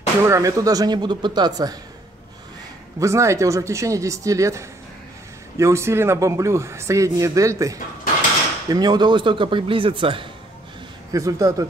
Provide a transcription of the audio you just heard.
Килограмм. Я тут даже не буду пытаться. Вы знаете, уже в течение 10 лет я усиленно бомблю средние дельты. И мне удалось только приблизиться к результату.